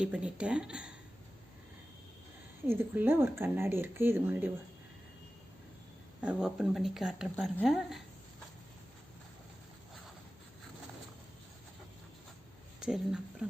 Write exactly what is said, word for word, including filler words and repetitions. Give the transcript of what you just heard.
பண்ணிட்டேன். இதுக்குள்ளே ஒரு கண்ணாடி இருக்குது. இது முன்னாடி அதை ஓப்பன் பண்ணி காட்டுறேன் பாருங்கள். சரி, நான் அப்புறம்.